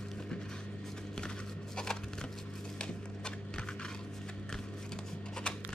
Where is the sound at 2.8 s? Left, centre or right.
Left.